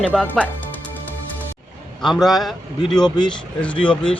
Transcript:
নেব একবার। আমরা BDO office, SD office.